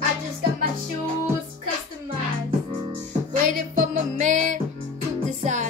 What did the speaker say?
I just got my shoes customized. Waiting for my man to decide.